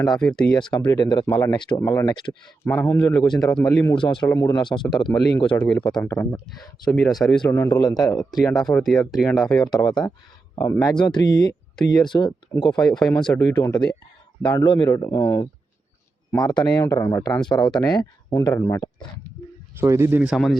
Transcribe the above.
Half year, 3 years complete అయిన తర్వాత మళ్ళీ నెక్స్ట్, మళ్ళీ నెక్స్ట్, మన హోమ్ జోన్లోకి వచ్చిన తర్వాత మళ్ళీ 3 సంవత్సరాలు, 3.5 సంవత్సరాల తర్వాత మళ్ళీ ఇంకో చోటకి వెళ్ళిపోతూ ఉంటారు అనమాట. సో మీరు ఆ సర్వీస్లో ఉన్న రోజులంతా 3.5 year, 3.5 year తర్వాత మ్యాక్సిమం 3 ఇయర్స్ ఇంకో 5 మంత్స్ అటు ఇటు ఉంటుంది. దాంట్లో మీరు మారుతూనే ఉంటారు అనమాట, ట్రాన్స్ఫర్ అవుతూనే ఉంటారు అనమాట. సో ఇది దీనికి సంబంధించి.